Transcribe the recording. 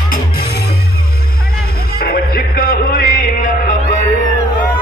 मुझको हुई न खबर।